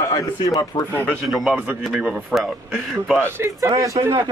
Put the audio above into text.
I can see in my peripheral vision your mum's looking at me with a frown. But